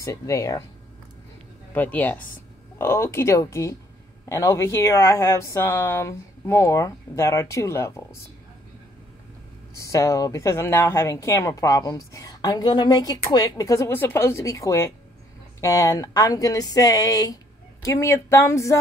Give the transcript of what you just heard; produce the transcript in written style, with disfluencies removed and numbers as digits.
It there. But yes, okie dokie. And over here I have some more that are two levels. So because I'm now having camera problems, I'm going to make it quick because it was supposed to be quick. And I'm going to say, give me a thumbs up.